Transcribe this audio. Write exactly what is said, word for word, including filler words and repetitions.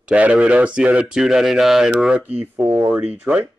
Tadeusz Osia to two ninety-nine, rookie for Detroit.